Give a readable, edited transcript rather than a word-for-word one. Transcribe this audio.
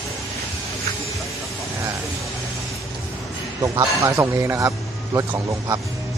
โรงพักมาส่งเองนะครับ รถของโรงพัก